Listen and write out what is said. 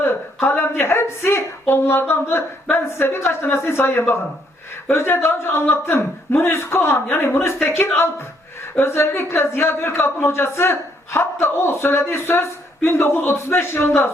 Kalemci hepsi onlardandı. Ben size birkaç tanesini sayayım bakın. Önce daha önce anlattım. Munis Kohan yani Munis Tekin Alp. Özellikle Ziya Gökalp'ın hocası, hatta o söylediği söz 1935 yılında.